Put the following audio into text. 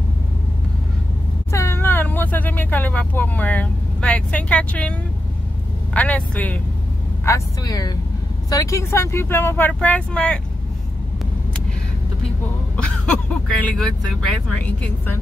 Telling on, most of Jamaica live at Portmore. Like St. Catherine, honestly, I swear. So the Kingston people are up at the PriceSmart. The people who currently go to PriceSmart in Kingston.